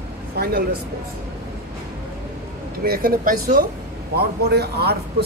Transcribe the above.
Final response. তুমি এখানে পাইছো, পাওয়ার পরে আর।